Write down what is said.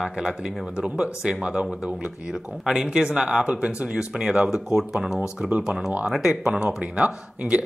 Make எல்லாத்துலேயுமே வந்து ரொம்ப சேமாக தான் வந்து உங்களுக்கு இருக்கும். And in case நான் apple pencil use பண்ணி ஏதாவது கோட் பண்ணணும், ஸ்கிரிபிள் பண்ணணும், அனடேட் பண்ணணும் அப்படின்னா இங்கே